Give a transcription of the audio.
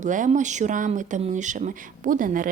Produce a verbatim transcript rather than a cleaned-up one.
Проблема з щурами та мишами буде нарешті.